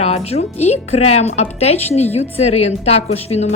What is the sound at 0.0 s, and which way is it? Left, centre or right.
A woman's voice, left.